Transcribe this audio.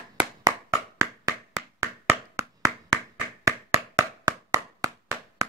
(no speech)